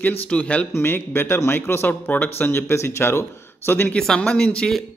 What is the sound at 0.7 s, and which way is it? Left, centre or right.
A man's voice, left.